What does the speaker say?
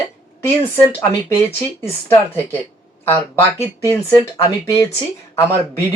3 Saint আমি পেয়েছি star থেকে, আর বাকি 3 সেন্ট আমি পেয়েছি আমার ভিডিও।